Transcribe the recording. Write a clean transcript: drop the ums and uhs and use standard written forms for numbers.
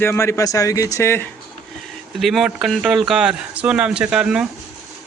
જે અમારી પાસે આવી ગઈ છે remote control car. શું નામ છે કારનું?